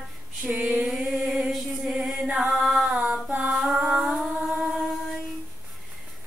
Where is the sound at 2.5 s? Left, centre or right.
Centre.